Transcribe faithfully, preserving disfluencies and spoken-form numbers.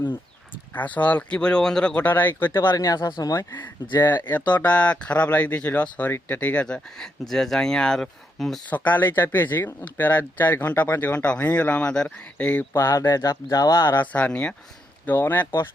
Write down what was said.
আসল কি বলবো বন্ধুরা, গোটাটাই করতে পারিনি আসার সময়, যে এতটা খারাপ লাগিয়েছিল শরীরটা, ঠিক আছে, যে যাই আর সকালেই চাপিয়েছি, প্রায় চার ঘন্টা পাঁচ ঘন্টা হয়ে গেল আমাদের এই পাহাড়ে যাওয়া আর আসা নিয়ে। তো অনেক কষ্ট।